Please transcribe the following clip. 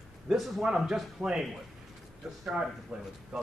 This is one I'm just playing with, just starting to play with. It's called